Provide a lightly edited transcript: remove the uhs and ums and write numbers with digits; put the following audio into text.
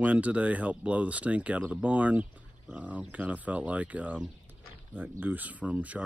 Wind today helped blow the stink out of the barn. Kind of felt like that goose from Shark.